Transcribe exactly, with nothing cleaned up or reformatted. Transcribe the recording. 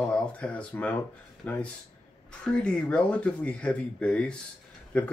Altaz mount, nice, pretty, relatively heavy base. They've